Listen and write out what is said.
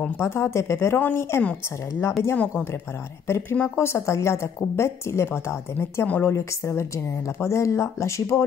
Con patate, peperoni e mozzarella. Vediamo come preparare. Per prima cosa tagliate a cubetti le patate, mettiamo l'olio extravergine nella padella, la cipolla.